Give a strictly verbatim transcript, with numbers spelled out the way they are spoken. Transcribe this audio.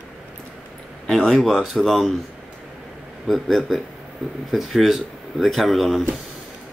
And it only works with um with, with, with, with computers with the cameras on them.